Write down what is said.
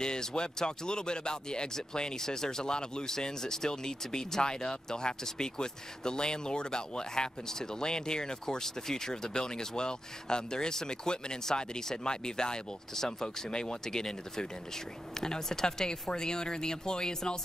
Is. Webb talked a little bit about the exit plan. He says there's a lot of loose ends that still need to be tied up. They'll have to speak with the landlord about what happens to the land here and, of course, the future of the building as well. There is some equipment inside that he said might be valuable to some folks who may want to get into the food industry. I know it's a tough day for the owner and the employees, and also.